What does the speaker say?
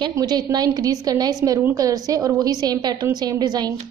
है, मुझे इतना इंक्रीज़ करना है इस मैरून कलर से और वही same pattern same design.